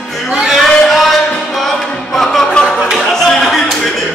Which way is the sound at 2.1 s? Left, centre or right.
Centre.